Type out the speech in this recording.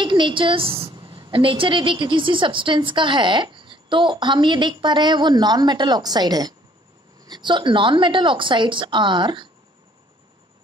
Nature यदि किसी substance का है तो हम ये देख पा रहे हैं वो non metal oxide है। So non metal oxides are